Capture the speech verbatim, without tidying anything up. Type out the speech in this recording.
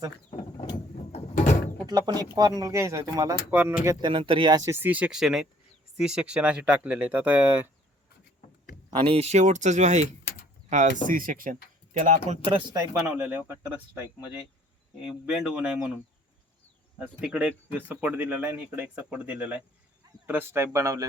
कुठला पण एक कॉर्नर घ्यायचा आहे तुम्हाला. कॉर्नर घेतल्यानंतर हे असे सी सेक्शन आहेत, सी सेक्शन असे टाकलेले आहेत आता. आणि शेवटचा जो आहे हा सी सेक्शन, त्याला आपण ट्रस टाईप बनवलेला आहे. हो का, ट्रस टाईप म्हणजे बेंड होऊ नये म्हणून. असं तिकडे एक सपोर्ट दिलेला आहे आणि इकडे एक सपोर्ट दिलेला आहे. ट्रस टाईप बनवलेला.